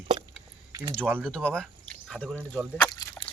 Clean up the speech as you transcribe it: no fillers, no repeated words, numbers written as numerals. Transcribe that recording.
একটু জল দে তো বাবা, হাতে করে একটু জল দে।